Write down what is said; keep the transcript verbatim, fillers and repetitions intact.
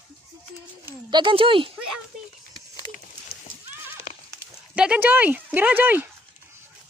Dagan, Joy. Uy, ang Dagan, Joy. Bira, Joy.